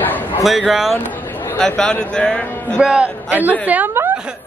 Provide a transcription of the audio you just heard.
Playground. I found it there. Bruh, in the sandbox?